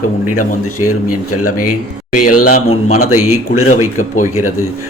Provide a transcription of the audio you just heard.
உன்னிடம் வந்து சேரும் என் செல்லமே. இவையெல்லாம் உன் மனதை குளிர வைக்கப் போகிறது.